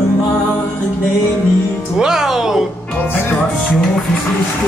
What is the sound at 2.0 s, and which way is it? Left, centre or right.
Speech, centre.